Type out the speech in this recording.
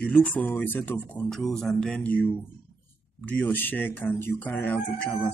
You look for a set of controls and then you do your check and you carry out your traverse.